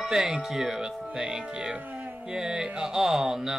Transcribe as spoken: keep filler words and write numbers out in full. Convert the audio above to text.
Thank you, thank you. Yay. Uh, oh, no.